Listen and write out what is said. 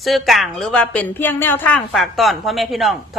สื่อกลาง หรือว่าเป็นเพียงแนวทางฝากต้อนพ่อแม่พี่น้อง